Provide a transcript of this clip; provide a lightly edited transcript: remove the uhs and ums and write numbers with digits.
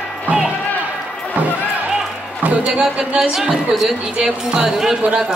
교대가 끝난 신문고는 이제 궁 안으로 돌아가.